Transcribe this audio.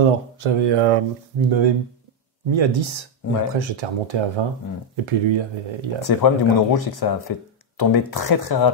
Non, il m'avait mis à 10, et après j'étais remonté à 20, et puis lui il a C'est le problème du mono rouge, c'est que ça fait tomber très très rapidement.